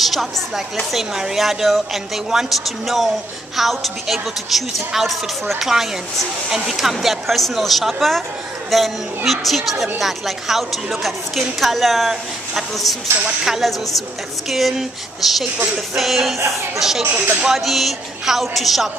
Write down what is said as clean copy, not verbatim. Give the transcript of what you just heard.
Shops like, let's say, Mariado, and they want to know how to be able to choose an outfit for a client and become their personal shopper, then we teach them that, like how to look at skin color that will suit, so what colors will suit that skin, the shape of the face, the shape of the body, how to shop.